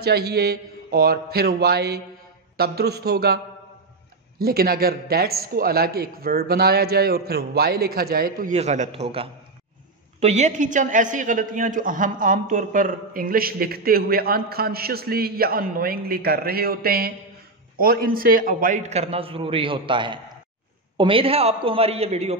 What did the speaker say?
चाहिए और फिर वाई, तब दुरुस्त होगा। लेकिन अगर दैट्स को अलग एक वर्ड बनाया जाए और फिर वाई लिखा जाए तो ये गलत होगा। तो ये थी चंद ऐसी गलतियां जो हम आमतौर पर इंग्लिश लिखते हुए अनकॉन्शियसली या अननोइंगली कर रहे होते हैं और इनसे अवॉइड करना ज़रूरी होता है। उम्मीद है आपको हमारी ये वीडियो।